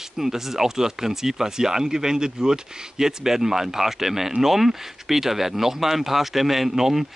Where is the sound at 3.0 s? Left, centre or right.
Centre.